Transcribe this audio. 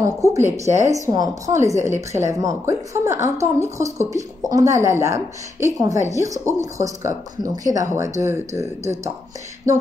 On coupe les pièces, ou on prend les prélèvements الكل. فما un temps microscopique où on a la lame et qu'on va lire au microscope. Donc هذا هو deux temps. Donc.